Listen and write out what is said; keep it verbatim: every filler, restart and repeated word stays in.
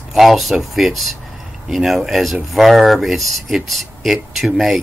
Also fits, you know, as a verb, it's it's it to make.